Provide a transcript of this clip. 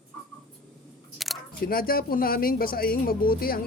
Sinadya po naming basaing mabuti ang